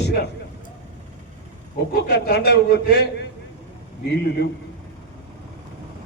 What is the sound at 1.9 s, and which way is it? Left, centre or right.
A man's voice, left.